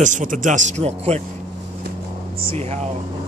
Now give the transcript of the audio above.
This with the dust real quick. See how.